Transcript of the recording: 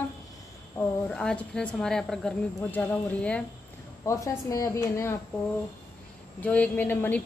और आज फ्रेंड्स हमारे यहाँ पर गर्मी बहुत ज़्यादा हो रही है। और फ्रेंड्स मैं अभी है ना आपको जो एक मैंने मनी।